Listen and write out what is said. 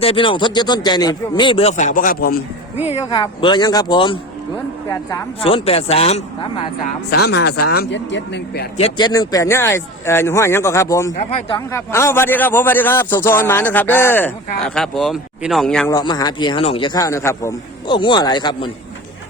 แต่พี่น้องทนเจ็บทนใจนี่มีเบอร์ฝากบ่ครับผม มีอยู่ครับ เบอร์หยังครับผม 083ครับ 083 353 353 7718 7718เนี่ยไอ้ห้อยหยังก็ครับผม ครับห้อยตองครับ เอาสวัสดีครับผมสวัสดีครับสุขสวัสดิ์มานะครับเด้อ ครับ ครับผมพี่น้องยางเลาะมาหาพี่หาน้องจะข้าวนะครับผมโอ้งัวอะไรครับมัน